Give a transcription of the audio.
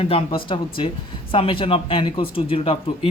ডান পাশটা হচ্ছে summation of n equals to 0 up to.